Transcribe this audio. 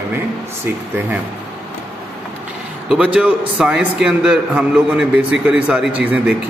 में सीखते हैं। तो बच्चों, साइंस के अंदर हम लोगों ने बेसिकली सारी चीज़ें देखी।